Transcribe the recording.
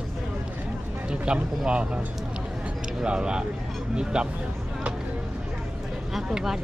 Nước chấm cũng ngon ha. Là nước chấm.